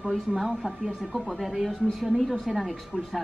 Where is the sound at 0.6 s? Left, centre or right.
Centre.